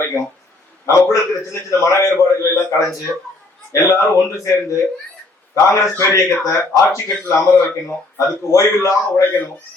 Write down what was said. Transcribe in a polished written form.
வரைக்கும் நமக்குள்ள இருக்கிற சின்ன சின்ன மன வேறுபாடுகள் எல்லாம் களைஞ்சு எல்லாரும் ஒன்று சேர்ந்து காங்கிரஸ் பேரியக்கத்தை ஆட்சி கட்டில் அமர வைக்கணும். அதுக்கு ஓய்வில்லாம உழைக்கணும்.